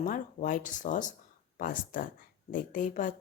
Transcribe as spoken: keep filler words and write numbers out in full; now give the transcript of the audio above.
আমার white sauce pasta. দেখতেই পাচ্ছ।